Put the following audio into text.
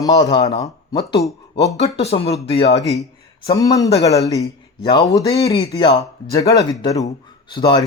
ಸಮಾಧಾನ ಮತ್ತು ಒಗ್ಗಟ್ಟು ಸಮೃದ್ಧಿಯಾಗಿ ಸಂಬಂಧಗಳಲ್ಲಿ ಯಾವುದೇ ರೀತಿಯ ಜಗಳವಿದ್ದರೂ ಸುಧಾರಿಸುತ್ತದೆ.